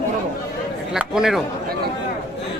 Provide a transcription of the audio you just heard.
1,15,000।